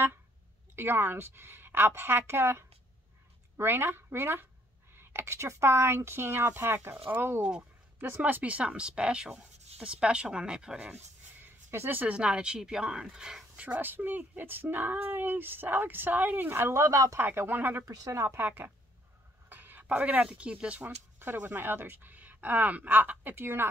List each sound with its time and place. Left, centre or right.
0.7 s speech: right
8.2 s speech: right
11.7 s speech: right
12.1 s speech: centre
13.6 s speech: right
16.8 s speech: right
17.2 s speech: right
17.8 s speech: right
18.3 s speech: right
21.2 s speech: right